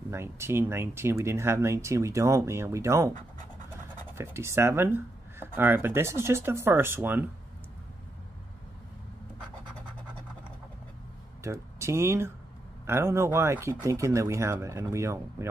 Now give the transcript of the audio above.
19, 19. We didn't have 19. We don't, man. We don't. 57. All right, but this is just the first one. 13. I don't know why I keep thinking that we have it, and we don't. We